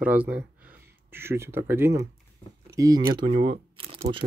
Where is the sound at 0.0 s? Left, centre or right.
Centre.